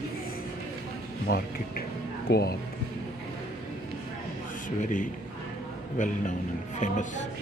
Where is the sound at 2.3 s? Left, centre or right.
Left.